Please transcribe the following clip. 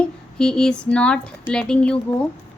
He is not letting you go.